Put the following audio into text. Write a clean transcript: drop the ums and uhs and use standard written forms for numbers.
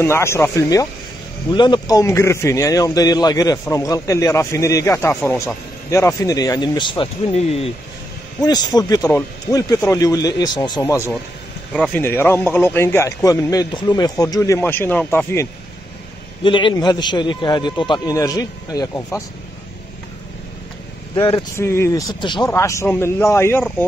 10% ولا نبقاو مقرفين. يعني راهم دايرين la grève، راهم غالقين les raffineries كاع تاع فرنسا. Les raffineries يعني المصفات وين يصفوا البترول، وين البترول يولي essence ومازوت. ال raffineries راهم مغلوقين كاع، الكوامن ما يدخلوا ما يخرجوا، les machines راهم طافيين. للعلم هذه الشركة هذه توتال انرجي هي en face دارت في 6 شهور 10 ملاير.